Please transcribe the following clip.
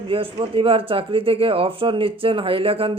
বৃহস্পতিবার চাকরি থেকে অবসর নিচ্ছেন হাইলাকান্দি।